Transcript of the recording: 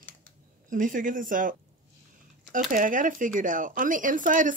Let me figure this out. Okay, I got it figured out. On the inside, it's